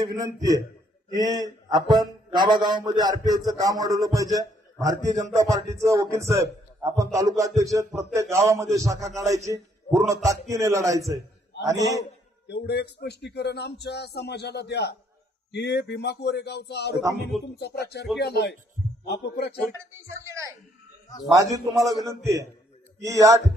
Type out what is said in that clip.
विनंती आहे की आपण गावागावामध्ये आरपीआयचं काम वाढवलं पाहिजे. भारतीय जनता पार्टीचं वकील साहेब, आपण तालुका अध्यक्ष, प्रत्येक गावामध्ये शाखा काढायची, पूर्ण ताकदीने लढायचंय. आणि तेवढं एक स्पष्टीकरण आमच्या समाजाला द्या की भीमा कोरेगावचा आरोपी म्हणून तुमचा प्रचार केलाय, अपप्रचार. माझी तुम्हाला विनंती आहे की या.